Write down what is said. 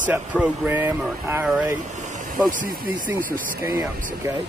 SEP program or an IRA. Folks, these things are scams, okay?